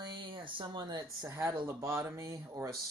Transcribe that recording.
Someone that's had a lobotomy or a